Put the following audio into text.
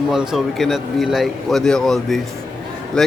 Mall, so we cannot be like, what do you call this? Like